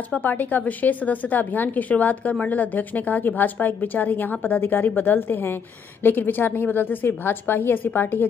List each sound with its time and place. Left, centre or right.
0.2 s a woman's voice: left